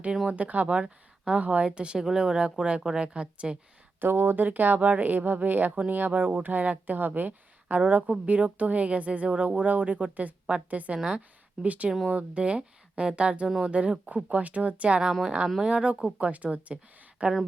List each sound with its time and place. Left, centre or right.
0.3 s speech: right
4.0 s speech: right